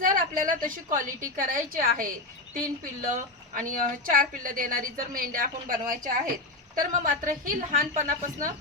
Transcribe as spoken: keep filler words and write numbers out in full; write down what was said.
जर आपल्याला तशी क्वालिटी करायची आहे, तीन पिल्लं आणि अ, चार पिल्लं देणारी जर मेंढ्या आपण बनवायच्या आहेत, तर मग मात्र ही लहानपणापासून.